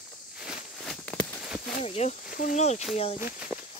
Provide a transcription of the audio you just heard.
There we go. Pulled another tree out of the ground.